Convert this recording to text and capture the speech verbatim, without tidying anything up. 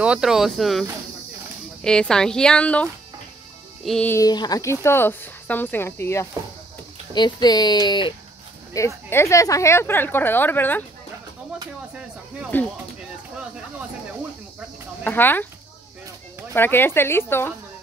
Otros eh, zanjeando. Y aquí todos estamos en actividad. Este, es, ese zanjeo es para el corredor, ¿verdad? ¿Cómo se va a hacer el zanjeo? Aunque después va a ser, no va a ser de último prácticamente. Ajá. Pero como para que ya esté listo.